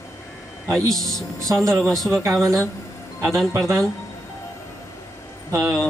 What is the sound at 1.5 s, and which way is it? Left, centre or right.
Speech, right.